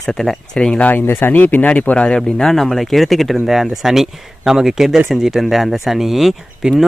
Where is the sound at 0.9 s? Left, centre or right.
Left.